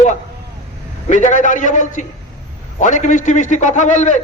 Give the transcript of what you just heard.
আমি জায়গায় দাঁড়িয়ে বলছি, অনেক মিষ্টি মিষ্টি কথা বলবে।